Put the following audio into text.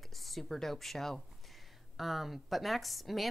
Super dope show. But Max